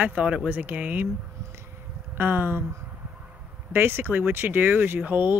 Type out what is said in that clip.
I thought it was a game. Basically what you do is you hold